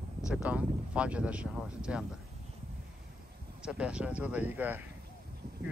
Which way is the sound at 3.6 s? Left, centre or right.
Centre.